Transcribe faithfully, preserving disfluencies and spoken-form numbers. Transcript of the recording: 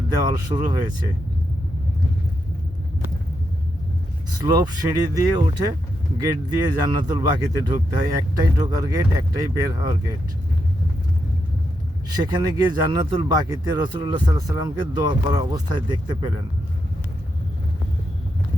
দেওয়াল শুরু হয়েছে। স্লোপ সিঁড়ি দিয়ে উঠে গেট দিয়ে জান্নাতুল বাকিতে ঢুকতে হয়। একটাই ঢোকার গেট, একটাই বের হওয়ার গেট। সেখানে গিয়ে জান্নাতুল বাকিতে রাসুলুল্লাহ সাল্লাহ সাল্লামকে দোয়া করা অবস্থায় দেখতে পেলেন।